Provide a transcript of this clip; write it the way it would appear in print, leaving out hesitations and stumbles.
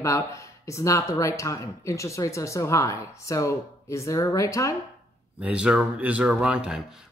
About it's not the right time. Interest rates are so high. So is there a right time? Is there a wrong time?